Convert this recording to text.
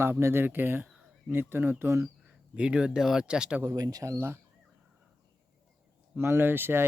আপনাদেরকে নিত্য নতুন ভিডিও দেওয়ার চেষ্টা করবো ইনশাল্লাহ। মালয়েশিয়া।